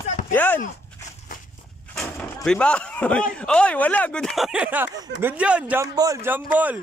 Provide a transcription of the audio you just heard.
Yan. Rebound. Oy, wala. Good. Good yun. Jump ball, jump ball.